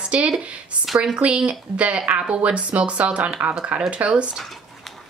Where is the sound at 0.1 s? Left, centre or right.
Right.